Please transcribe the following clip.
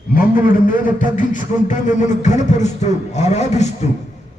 మమ్మల్ని మేము తగ్గించుకుంటూ మిమ్మల్ని ఘనపరుస్తూ ఆరాధిస్తూ.